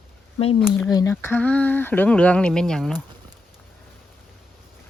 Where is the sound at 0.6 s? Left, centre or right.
Centre.